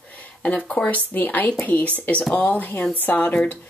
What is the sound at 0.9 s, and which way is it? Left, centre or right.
Speech, left.